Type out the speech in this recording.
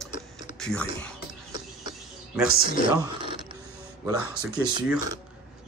Purée. Merci, hein. Voilà, ce qui est sûr.